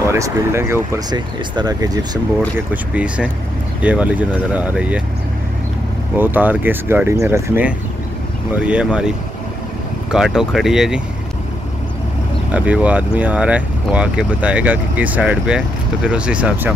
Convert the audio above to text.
और इस बिल्डिंग के ऊपर से इस तरह के जिप्सम बोर्ड के कुछ पीस हैं, ये वाली जो नज़र आ रही है वो उतार के इस गाड़ी में रखने हैं। और ये हमारी काटो खड़ी है जी, अभी वो आदमी आ रहा है, वो आके बताएगा कि किस साइड पे है, तो फिर उस हिसाब से हम।